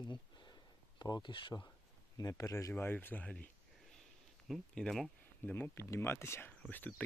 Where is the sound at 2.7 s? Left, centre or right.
Left.